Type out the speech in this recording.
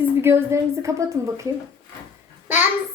Siz bir gözlerinizi kapatın bakayım. Ben.